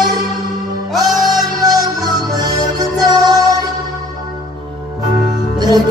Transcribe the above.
Our love will never die. But I